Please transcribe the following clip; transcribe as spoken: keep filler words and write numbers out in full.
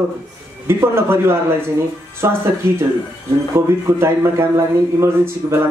विपन्न परिवारलाई चाहिँ नि स्वास्थ्य किटहरू जुन कोभिडको टाइममा काम लाग्ने, इमर्जेन्सीको बेलामा।